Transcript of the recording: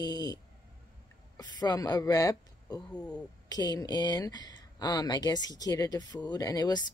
From a rep who came in. I guess he catered the food, and it was